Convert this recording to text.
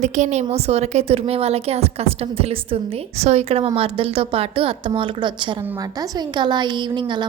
అందుకేనేమో సొరకాయ తురిమే వాళ్ళకి ఆ కష్టం తెలుస్తుంది. సో ఇక్కడ మా మర్దలతో పాటు అత్తమ్మ వాళ్ళు కూడా వచ్చారనమాట. సో ఇంకా అలా ఈవినింగ్ అలా.